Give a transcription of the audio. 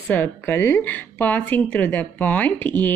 Circle passing through the point A.